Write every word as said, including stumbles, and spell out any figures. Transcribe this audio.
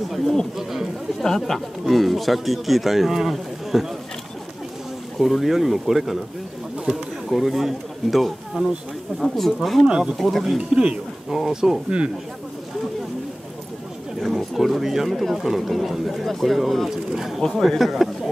お、来たはった。うん、さっき聞いたんや。コルリよりもこれかな。コルリどう？あの、あそこの角のやつコルリ綺麗よ。ああ、そう。うん。いや、もうコルリやめとこうかなと思ったんだけど、これがおるっちゅう。細い枝が。